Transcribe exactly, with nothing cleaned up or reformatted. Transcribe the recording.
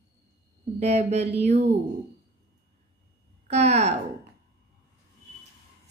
W, cow.